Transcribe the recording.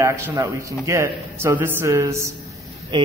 Reaction that we can get. So this is a